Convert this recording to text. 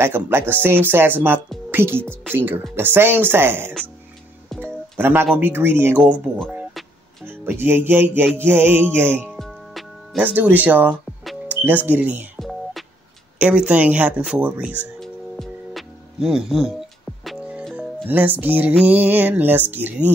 Like the same size as my pinky finger. The same size. But I'm not going to be greedy and go overboard. But yeah, yeah, yeah, yeah, yeah. Let's do this, y'all. Let's get it in. Everything happened for a reason. Let's get it in. Let's get it in.